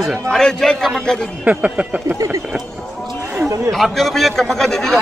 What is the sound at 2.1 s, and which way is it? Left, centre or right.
Speech, right.